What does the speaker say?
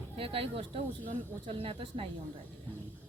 हे काही गोष्ट उचलण्यातच नाही येऊन राहिली.